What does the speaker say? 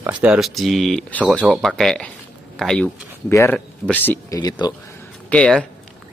Pasti harus disogok-sogok pakai kayu biar bersih kayak gitu. Oke ya.